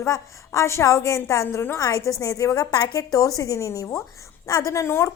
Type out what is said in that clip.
ಆ ಶಾವಿಗೆ ಅಂತ ಅಂದ್ರೂ ಆಯಿತು ಸ್ನೇಹಿತರೆ. ಇವಾಗ ಪ್ಯಾಕೆಟ್ ತೋರಿಸಿದ್ದೀನಿ, ನೀವು ಅದನ್ನು.